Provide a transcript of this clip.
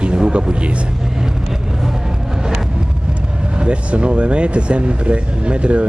Luca Pugliese. Verso 9 metri, sempre 1,90